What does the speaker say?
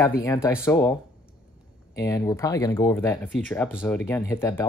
Have the Antisol, and we're probably going to go over that in a future episode. Again, hit that bell.